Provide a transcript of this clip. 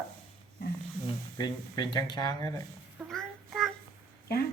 Ừ, เป็นช้างๆ นั่นแหละ ช้าง